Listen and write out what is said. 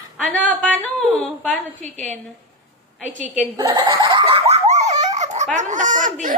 Ano? Paano? Paano chicken? Ay, chicken goose. Parang duck lang din.